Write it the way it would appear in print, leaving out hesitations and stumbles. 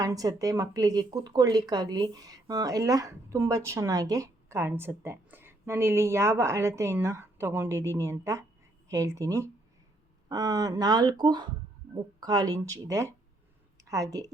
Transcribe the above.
ಕಾಣಿಸುತ್ತೆ. ಮಕ್ಕಳಿಗೆ ಕೂತ್ಕೊಳ್ಳಿಕ್ಕಾಗಲಿ ಎಲ್ಲ ತುಂಬ ಚೆನ್ನಾಗಿ ಕಾಣಿಸುತ್ತೆ. ನಾನಿಲ್ಲಿ ಯಾವ ಅಳತೆಯನ್ನು ತೊಗೊಂಡಿದ್ದೀನಿ ಅಂತ ಹೇಳ್ತೀನಿ. 4.75 ಇಂಚ್ ಇದೆ. ಹಾಗೆ.